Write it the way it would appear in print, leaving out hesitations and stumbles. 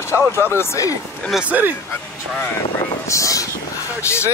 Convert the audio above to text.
Challenge out of the city, in the city. I be trying, bro. I promise you. Shit.